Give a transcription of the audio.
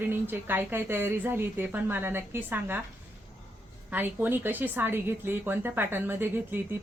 मैत्रिणींचे काय काय तयारी झाली ते पण मला नक्की सांगा आणि कोणी कशी साडी घेतली, कोणत्या पॅटर्नमध्ये घेतली ती.